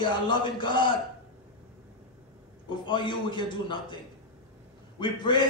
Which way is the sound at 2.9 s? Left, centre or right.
Centre.